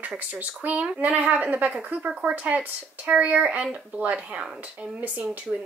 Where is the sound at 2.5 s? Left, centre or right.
Right.